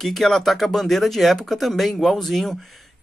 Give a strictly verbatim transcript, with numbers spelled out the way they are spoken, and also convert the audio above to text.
Que que ela tá com a bandeira de época também, igualzinho.